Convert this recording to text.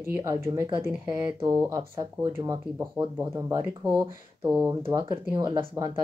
जी आज जुम्मे का दिन है, तो आप सबको जुम्मा की बहुत बहुत मुबारक हो। तो दुआ करती हूँ अल्लाह सुब्हान।